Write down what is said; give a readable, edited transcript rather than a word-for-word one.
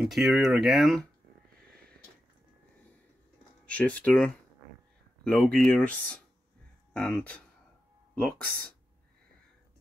Interior again, shifter, low gears and locks.